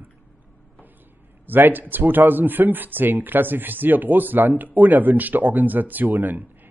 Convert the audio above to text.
Seit 2015 klassifiziert Russland unerwünschte Organisationen.